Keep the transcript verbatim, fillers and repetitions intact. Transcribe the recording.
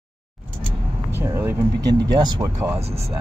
Can't really even begin to guess what causes that.